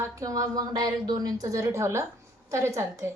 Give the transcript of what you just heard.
किंवा मग direct 2 inch जरी ठेवलं तरी चालते.